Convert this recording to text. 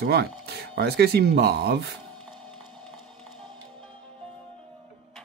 All right. All right, let's go see Marv.